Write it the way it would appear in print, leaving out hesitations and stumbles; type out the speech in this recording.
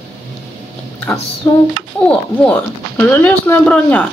О, вот, железная броня.